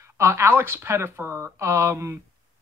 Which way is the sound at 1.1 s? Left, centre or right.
Centre.